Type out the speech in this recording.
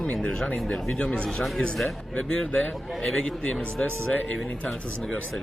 Mi indireceksin? İndir. Video mu izleyeceksin? İzle. Ve bir de eve gittiğimizde size evin internet hızını göstereyim.